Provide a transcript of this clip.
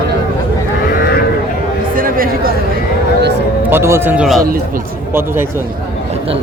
কত বলছেন জোড়া? 40 বলছি। কত চাইছেন?